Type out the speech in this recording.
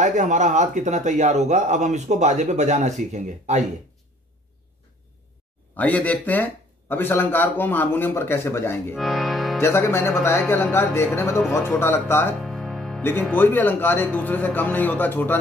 कि हमारा हाथ कितना तैयार होगा। अब हम इसको बाजे पे बजाना सीखेंगे। आइए देखते हैं अब इस अलंकार को हम हारमोनियम पर कैसे बजाएंगे। जैसा कि मैंने बताया कि अलंकार देखने में तो बहुत छोटा लगता है, लेकिन कोई भी अलंकार एक दूसरे से कम नहीं होता, छोटा।